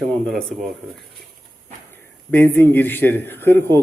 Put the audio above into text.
Şamandırası bu arkadaşlar. Benzin girişleri kırık.